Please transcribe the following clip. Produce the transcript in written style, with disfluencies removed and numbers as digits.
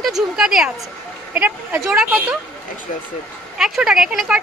ঝুমকা দেওয়া আছে। এটা জোড়া কত? 100 টাকা। এখানে কয়টা?